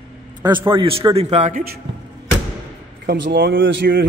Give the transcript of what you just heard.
That's part of your skirting package. Comes along with this unit.